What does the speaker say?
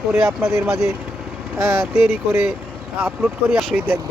করে আপনাদের মাঝে তৈরি করে আপলোড করি, অবশ্যই দেখবেন।